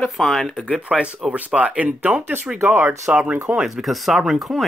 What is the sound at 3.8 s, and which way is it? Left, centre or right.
Speech, centre.